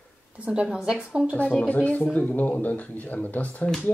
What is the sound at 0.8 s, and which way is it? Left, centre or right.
Speech, centre.